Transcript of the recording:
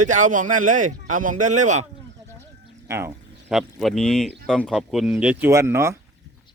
จะเอาหมองนั่นเลย เอาหมองเดินเลยบ่ อ้าวครับ วันนี้ต้องขอบคุณยายจวนเนาะ